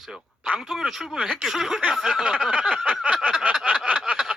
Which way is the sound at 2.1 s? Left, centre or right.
Centre.